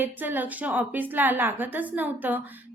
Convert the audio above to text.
वेदचं लक्ष ऑफिसला लागतच नव्हतं.